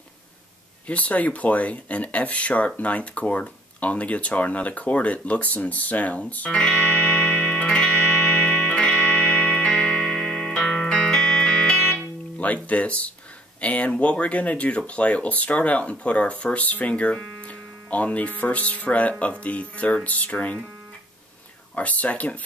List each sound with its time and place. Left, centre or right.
0.8 s speech: left
6.6 s music: centre
12.6 s speech: left
21.7 s speech: left